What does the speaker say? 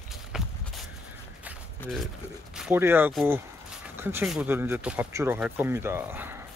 이제 꼬리하고 큰 친구들 이제 또 밥 주러 갈 겁니다.